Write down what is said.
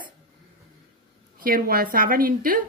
Here 7 into